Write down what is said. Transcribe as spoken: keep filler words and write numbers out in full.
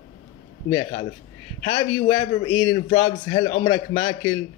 ما يخالف. Have you ever eaten frogs؟ هل عمرك ماكل؟